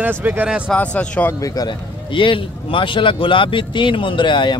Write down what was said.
Business भी करें, साथ साथ शौक भी करें। ये माशाल्लाह गुलाबी 3 मुंदरे आए हैं।